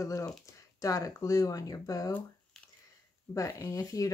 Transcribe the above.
A little dot of glue on your bow. But and if you